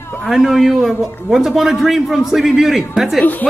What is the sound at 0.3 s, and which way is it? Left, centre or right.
Speech, centre.